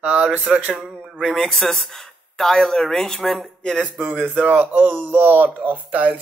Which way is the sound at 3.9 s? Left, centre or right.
Right.